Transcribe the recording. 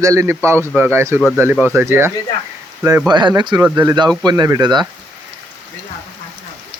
झाली नि पाऊस बघा काय सुरुवात झाली पावसाची हा. लय भयानक सुरुवात झाली, जाऊ पण नाही भेटत हा.